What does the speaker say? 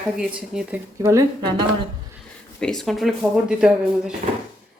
গিয়েছে ইয়েতে, কি বলে, রান্নাঘরে। পেস্ট কন্ট্রোলে খবর দিতে হবে আমাদের।